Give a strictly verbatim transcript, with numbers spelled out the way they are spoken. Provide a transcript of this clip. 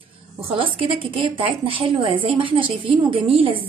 وخلاص كده الكيكيه بتاعتنا حلوة زي ما إحنا شايفين وجميلة.